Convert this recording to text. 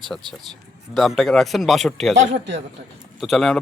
আচ্ছা আচ্ছা আচ্ছা, দামটাকে রাখছেন 62,000। 62,000 টাকা। তো চলেন আমরা।